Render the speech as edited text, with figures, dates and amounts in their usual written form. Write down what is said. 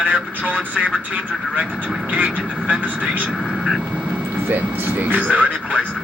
Air Patrol and Saber teams are directed to engage and defend the station. Defend the station. Is there any place to